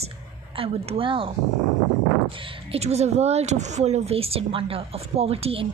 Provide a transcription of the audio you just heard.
I would dwell. It was a world full of wasted wonder, of poverty and